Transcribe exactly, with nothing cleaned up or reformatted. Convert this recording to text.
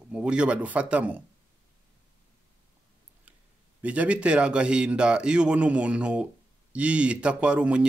Mu buryo badufatamo. Bijya bitera agahinda iyo ubona umuntu yiyita ko ari umunye.